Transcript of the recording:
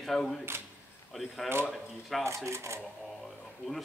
Kræver udvikling, og det kræver, at vi er klar til at undersøge.